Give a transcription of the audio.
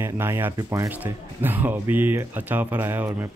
ना ही RP points थे। तो अभी अच्छा ऑफर आया और मैं।